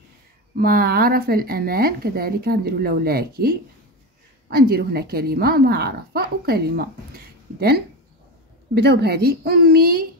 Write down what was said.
ما عرف الأمان كذلك نديرو لولاكي، ونديرو هنا كلمة ما عرف وكلمة. إذن بداو بهذه أمي.